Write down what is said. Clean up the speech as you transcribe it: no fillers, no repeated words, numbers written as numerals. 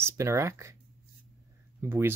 Spinarak, Buizel.